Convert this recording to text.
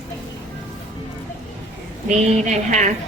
นี่นะคะ